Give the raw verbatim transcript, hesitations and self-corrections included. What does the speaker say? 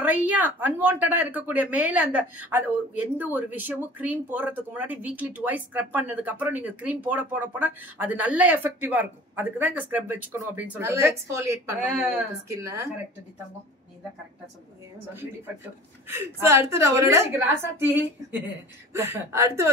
நிறைய அன்வான்டா இருக்கக்கூடிய மேல அந்த அது ஒரு- எந்த ஒரு விஷயமும் க்ரீம் போடுறதுக்கு முன்னாடி weekly twice scrub பண்ணதுக்கு அப்புறம் நீங்க க்ரீம் போட போட போட அது நல்ல எஃபெக்டிவா இருக்கும். அதுக்கு தான் இந்த ஸ்க்ரப் வச்சுக்கணும் அப்படின்னு நல்லா சொல்றது. எக்ஸ்ஃபோலியேட் பண்ணும் ஸ்கின்ன. கரெக்ட் டி தங்கம், நீ தான் கரெக்டா சொல்லுவ. சொல்லுடி பட்டு. சோ அடுத்து அவரோட என்ன இன்னைக்கு ராசாத்தி. அடுத்து.